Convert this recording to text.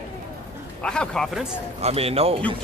I have confidence. I mean, no.